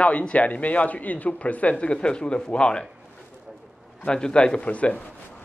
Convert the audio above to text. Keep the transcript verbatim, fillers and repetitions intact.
号引起来，里面要去印出 percent 这个特殊的符号呢？那就在一个 percent。